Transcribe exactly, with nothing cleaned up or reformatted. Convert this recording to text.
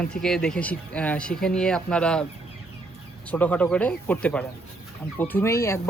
থেকে দেখে শিখে নিয়ে আপনারা ছোটোখাটো করে করতে পারেন। কারণ প্রথমেই একবার।